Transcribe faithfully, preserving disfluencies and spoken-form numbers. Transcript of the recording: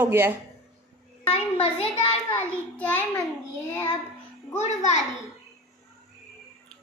हो गया है। हमारी मज़ेदार वाली चाय बन गई है अब गुड़ वाली।